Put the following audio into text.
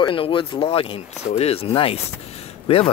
In the woods logging, so it is nice. We have a